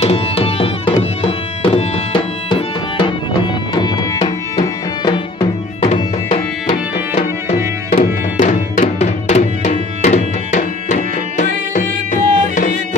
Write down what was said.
(no speech)